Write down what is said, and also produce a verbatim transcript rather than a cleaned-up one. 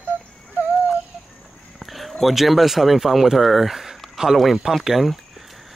Well, Jimba's having fun with her Halloween pumpkin.